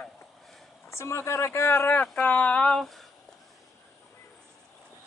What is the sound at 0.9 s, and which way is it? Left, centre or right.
Speech, left.